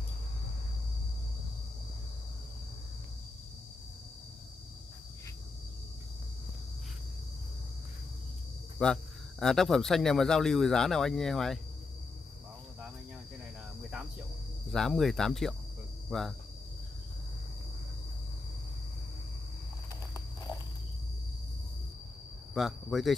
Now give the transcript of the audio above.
Vâng, tác phẩm sanh này mà giao lưu giá nào anh Hoài? Báo giá anh em cái này là 18 triệu. Giá 18 triệu. Vâng. Vâng, với cây.